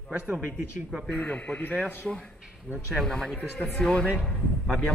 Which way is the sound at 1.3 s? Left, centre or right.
Left.